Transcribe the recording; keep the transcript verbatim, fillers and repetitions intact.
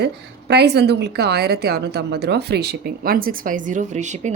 Price வந்து உங்களுக்கு ஆயிரத்தி அறநூற்றம்பது ரூபா free shipping one six five zero free shipping.